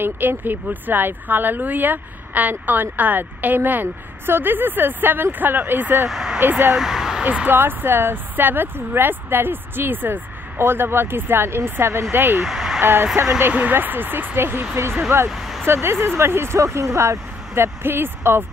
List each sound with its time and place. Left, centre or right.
0.0 s speech: right
6.0 s speech: centre
6.4 s speech: right
6.8 s a sound: centre
7.2 s speech: right
12.4 s a sound: centre
12.8 s speech: right
13.5 s speech: right
15.2 s vehicle: centre
15.6 s speech: right
16.5 s speech: right